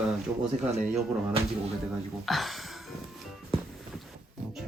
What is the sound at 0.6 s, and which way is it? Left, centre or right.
Speech, centre.